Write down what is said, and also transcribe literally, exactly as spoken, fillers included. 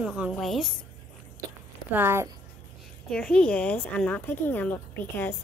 Long ways. But here he is. I'm not picking him up because